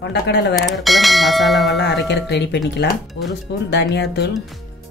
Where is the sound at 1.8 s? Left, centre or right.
Left.